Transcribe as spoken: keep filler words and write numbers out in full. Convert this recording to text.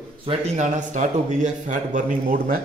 Sweating आना start हो गई है fat burning mode में।